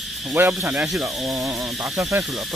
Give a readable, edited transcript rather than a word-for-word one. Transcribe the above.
我也不想联系了，我打算分手了，不。